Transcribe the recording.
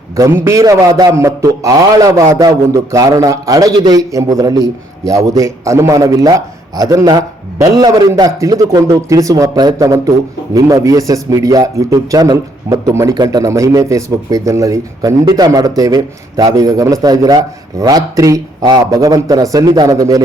ಗಂಭೀರವಾದ ಮತ್ತು ಆಳವಾದ ಒಂದು ಕಾರಣ ಅಡಗಿದೆ ಎಂಬುದರಲ್ಲಿ ಯಾವುದೇ ಅನುಮಾನವಿಲ್ಲ. ಅದನ್ನು ಬಲ್ಲವರಿಂದ ತಿಳಿದುಕೊಂಡು ತಿಳಿಸುವ ಪ್ರಯತ್ನವಂತೂ ನಿಮ್ಮ VSS media YouTube channel ಮತ್ತು ಮಣಿಕಂಠನ ಮಹಿಮೆ ಫೇಸ್ಬುಕ್ ಪೇಜ್ನಲ್ಲಿ ಖಂಡಿತ ಮಾಡುತ್ತೇವೆ. ತಾವೀಗ ಗಮನಿಸ್ತಾ ಇದ್ದೀರಾ, ರಾತ್ರಿ ಆ ಭಗವಂತನ ಸನ್ನಿಧಾನದ ಮೇಲೆ.